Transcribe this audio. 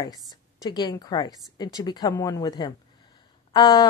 To gain Christ and to become one with him.